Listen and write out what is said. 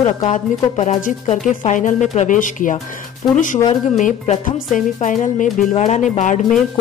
अकादमी को पराजित करके फाइनल में प्रवेश किया। पुरुष वर्ग में प्रथम सेमीफाइनल में भीलवाड़ा ने बाड़मेर को